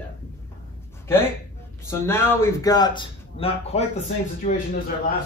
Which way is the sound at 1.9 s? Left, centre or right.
Centre.